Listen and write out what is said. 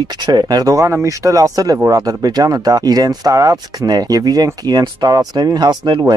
Չէ։ Էրդողանը միշտ էլ ասել է, որ Ադրբեջանը դա իրենց տարածքն է եւ իրենք իրենց տարածքներին հասնելու են։